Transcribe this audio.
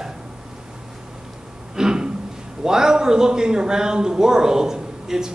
While we're looking around the world, it's